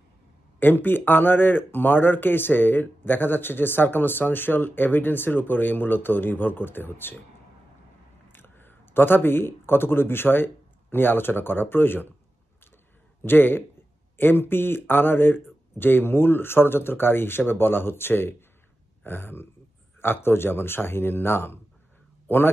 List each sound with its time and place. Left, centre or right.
0.6 s speech: left
8.3 s speech: left
13.2 s speech: left